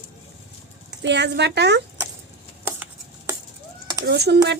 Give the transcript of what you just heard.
পেঁয়াজ বাটা, রসুন বাটা।